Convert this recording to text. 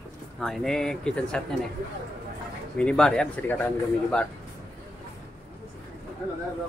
Nah, ini kitchen setnya nih. Minibar ya, bisa dikatakan juga minibar.